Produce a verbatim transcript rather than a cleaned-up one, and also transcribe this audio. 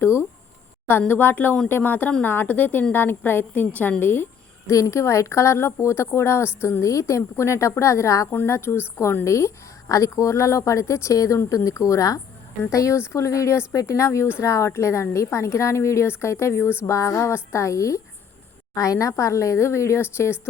అందుబాటులో ఉంటే మాత్రం నాటుదే తినడానికి ప్రయత్నించండి. దీనికి వైట్ కలర్లో పూత కూడా వస్తుంది. తెంపుకునేటప్పుడు అది రాకుండా చూసుకోండి. అది కూరలలో పడితే చేదు ఉంటుంది కూర. ఎంత యూస్ఫుల్ వీడియోస్ పెట్టినా వ్యూస్ రావట్లేదండి. పనికిరాని వీడియోస్కి అయితే వ్యూస్ బాగా వస్తాయి. అయినా పర్లేదు, వీడియోస్ చేస్తూ.